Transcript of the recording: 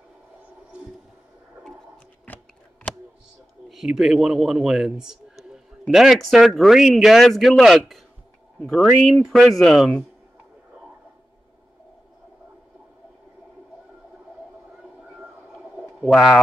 eBay 101 wins. Next, our green, guys. Good luck. Green Prizm. Wow.